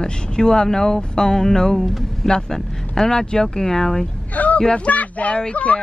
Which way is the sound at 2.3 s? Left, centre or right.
Left.